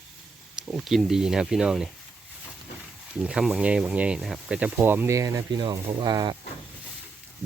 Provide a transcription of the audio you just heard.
โอ้กินดีนะครับพี่น้องเนี่ย กินข้ามบักไงบักไงนะครับ ก็จะพร้อมเนี่ยนะพี่น้องเพราะว่า